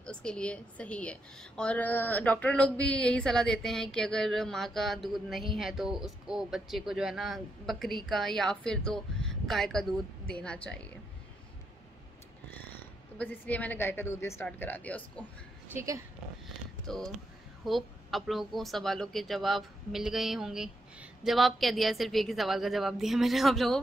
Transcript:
उसके लिए सही है। और डॉक्टर लोग भी यही सलाह देते हैं कि अगर माँ का दूध नहीं है तो उसको बच्चे को जो है ना बकरी का या फिर तो गाय का दूध देना चाहिए। तो बस इसलिए मैंने गाय का दूध स्टार्ट करा दिया उसको, ठीक है। तो होप आप लोगों को सवालों के जवाब मिल गए होंगे। जवाब क्या दिया, सिर्फ एक ही सवाल का जवाब दिया मैंने आप लोगों को।